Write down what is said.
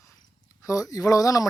So இவ்வளவு தான் நம்ம.